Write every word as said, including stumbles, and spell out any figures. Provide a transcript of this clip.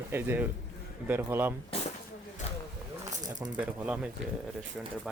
এই যে বের হলাম, এখন বের হলাম এই যে রেস্টুরেন্টের।